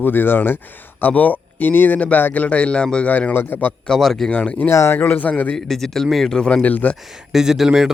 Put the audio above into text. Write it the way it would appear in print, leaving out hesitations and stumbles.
പുതിയതാണ്. അപ്പോൾ ഇനി ഇതിന്റെ ബാക്കിലെ ടൈൽ ലാമ്പ് കാര്യങ്ങളൊക്കെ പക്ക വർക്കിംഗ് ആണ്. ഇനി ആകെയുള്ളൊരു സംഗതി ഡിജിറ്റൽ മീറ്റർ, ഫ്രണ്ടിലത്തെ ഡിജിറ്റൽ മീറ്റർ.